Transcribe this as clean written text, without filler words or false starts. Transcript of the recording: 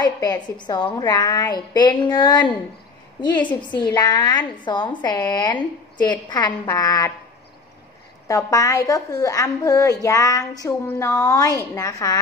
182 ราย เป็นเงิน 24,207,000 บาท ต่อไปก็คืออำเภอยางชุมน้อยนะคะ